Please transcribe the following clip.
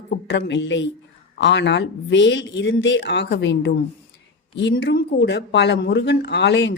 குற்றம் இல்லை. ஆனால் வேல் இருந்தே ஆக வேண்டும். இன்றும் கூட பல முருகன் ஆலயங்கள்.